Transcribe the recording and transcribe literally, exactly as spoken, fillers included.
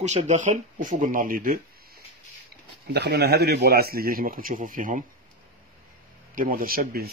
كلشي داخل وفوق النار les deux. دخلونا هادو les bols عسليين كما راكم تشوفوا فيهم، les modèles شابين.